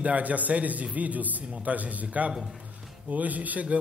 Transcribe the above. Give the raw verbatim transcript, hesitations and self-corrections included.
Às séries de vídeos e montagens de cabo, hoje chegamos.